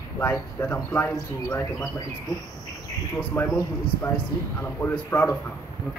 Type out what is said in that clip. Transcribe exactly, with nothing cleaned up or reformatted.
Like that I'm planning to write a mathematics book. It was my mom who inspires me, and I'm always proud of her.